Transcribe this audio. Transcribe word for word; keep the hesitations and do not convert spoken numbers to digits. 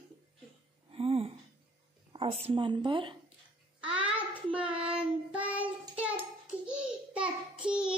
हाँ, आसमान पर। आसमान पर तथी तथी।